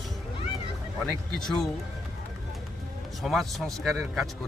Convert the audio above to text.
অনেক কিছু সমাজ সংস্কারের কাজ।